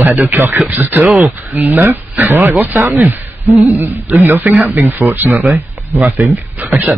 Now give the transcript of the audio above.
Head of Cockups at all. No. Right, what's happening? There's nothing happening, fortunately, I think. Except